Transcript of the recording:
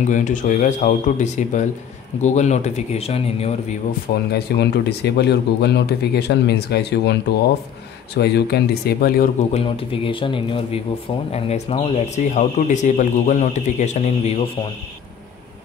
I'm going to show you guys how to disable Google notification in your Vivo phone. Guys, you want to disable your Google notification means guys you want to off. So as you can disable your Google notification in your Vivo phone. And guys, now let's see how to disable Google notification in Vivo phone.